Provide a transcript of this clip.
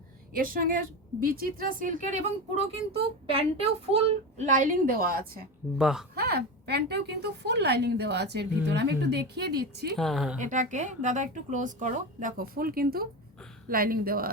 এর সঙ্গে বিচিত্রা সিল্কের এবং পুরো কিন্তু প্যান্টেও ফুল লাইনিং দেওয়া আছে। বাহ। হ্যাঁ, প্যান্টেও কিন্তু ফুল লাইনিং দেওয়া আছে এর ভিতরে। আমি একটু দেখিয়ে দিচ্ছি হ্যাঁ হ্যাঁ এটাকে, দাদা একটু ক্লোজ করো। দেখো ফুল কিন্তু লাইনিং দেওয়া।